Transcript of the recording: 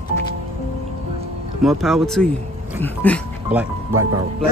More power to you. Black power.